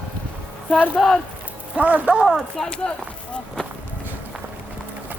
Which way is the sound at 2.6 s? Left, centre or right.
Centre.